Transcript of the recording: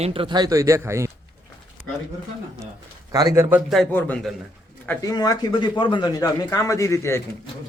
Enter થાય તો એ દેખાય. કારીગર છે ને? હા. કારીગર બધાય પોરબંદરના. આ ટીમો આખી બધી પોરબંદરની જ આવે. મેં કામ જ એ રીતે આપ્યું.